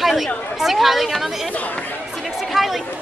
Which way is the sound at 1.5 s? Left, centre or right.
Left.